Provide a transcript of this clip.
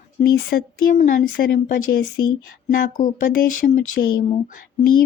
నీ సత్యమును అనుసరింపజేసి నాకు ఉపదేశము చేయుము. నీ.